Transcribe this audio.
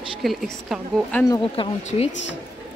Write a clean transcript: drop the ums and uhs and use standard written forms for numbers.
شكل escargot 1.48.